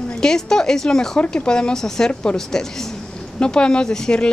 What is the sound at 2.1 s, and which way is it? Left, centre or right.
Speech, left.